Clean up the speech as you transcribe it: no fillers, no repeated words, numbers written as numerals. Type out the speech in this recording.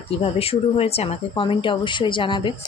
কিভাবে শুরু হয়েছে আমাকে কমেন্টে অবশ্যই জানাবে।